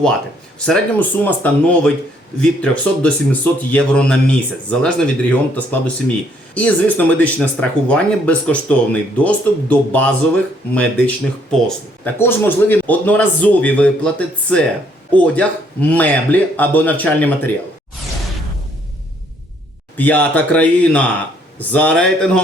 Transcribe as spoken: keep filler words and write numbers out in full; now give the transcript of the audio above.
В середньому сума становить від трьохсот до семисот євро на місяць, залежно від регіону та складу сім'ї. І, звісно, медичне страхування, безкоштовний доступ до базових медичних послуг. Також можливі одноразові виплати – це одяг, меблі або навчальні матеріали. П'ята країна за рейтингом.